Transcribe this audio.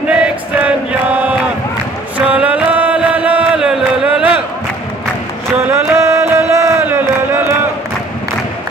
Nächsten Jahr. Schalalalalalalalala. Schalalalalalalalala.